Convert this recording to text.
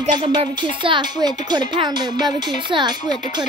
Got the barbecue sauce with the quarter pounder, barbecue sauce with the quarter.